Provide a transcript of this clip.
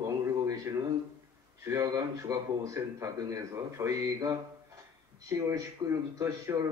머무르고 계시는 주야간 주간보호센터 등에서 저희가 10월 19일부터 10월